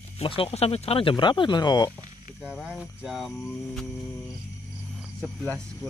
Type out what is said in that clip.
Mas Koko sampai sekarang jam berapa, Mas Koko? Sekarang jam 11.